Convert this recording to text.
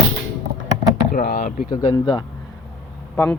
Grabe kaganda. Pang